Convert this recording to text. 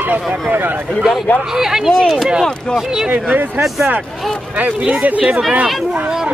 You got it, got it? Hey, I need you to Can you? Hey, lay his head back. Hey, we need to get stable ground.